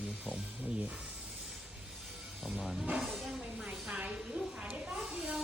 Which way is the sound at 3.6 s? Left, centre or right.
Right.